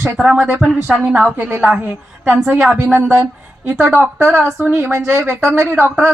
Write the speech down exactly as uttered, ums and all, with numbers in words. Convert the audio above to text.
क्षेत्रामध्ये पण विशालनी नाव केलेलं आहे, त्यांचंही अभिनंदन. इथं डॉक्टर असूनही, म्हणजे वेटरनरी डॉक्टर.